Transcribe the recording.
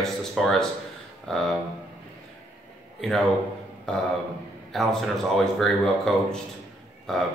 As far as, you know, Allen Center is always very well coached.